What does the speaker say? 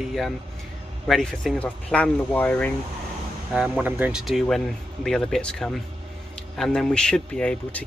Ready for things. I've planned the wiring, what I'm going to do when the other bits come, and then we should be able to